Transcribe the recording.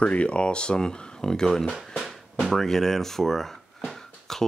Pretty awesome. Let me go ahead and bring it in for a